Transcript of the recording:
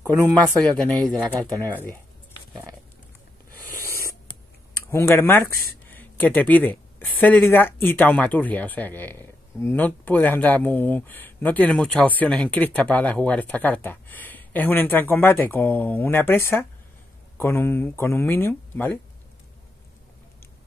Con un mazo ya tenéis de la carta 9 a 10. Hunger Marks, que te pide celeridad y taumaturgia. O sea que no puedes andar muy... No tienes muchas opciones en Crista para jugar esta carta. Es un entra en combate con una presa, con un minion, ¿vale?